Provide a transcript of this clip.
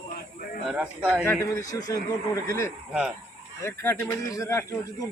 रस्ता आहे. काठीमध्ये शिवसेना दोन तुकडे केले. हा. एक काठीमध्ये राष्ट्रवादी दोन.